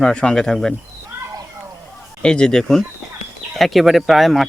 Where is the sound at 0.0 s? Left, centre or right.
Centre.